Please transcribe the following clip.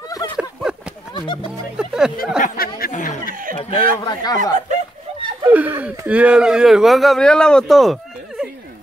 Aquello fracasa. Y el Juan Gabriel la botó.